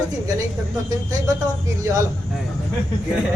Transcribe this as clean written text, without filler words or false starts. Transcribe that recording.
નથી કે નહીં તો તમે થઈ બતાવો પીર લ્યો, હાલો.